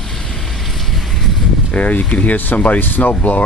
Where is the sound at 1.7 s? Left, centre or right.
Left.